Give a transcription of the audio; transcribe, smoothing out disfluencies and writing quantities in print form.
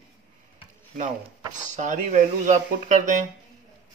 Now सारी values आप put कर दें।